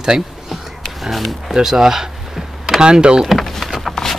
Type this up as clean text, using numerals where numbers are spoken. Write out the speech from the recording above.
Time. There's a handle.